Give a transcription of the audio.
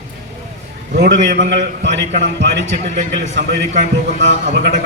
Road നിയമങ്ങൾ പാലിക്കണം. പാലിച്ചിട്ടില്ലെങ്കിൽ സംഭവിക്കാൻ പോകുന്ന അപകടങ്ങൾ.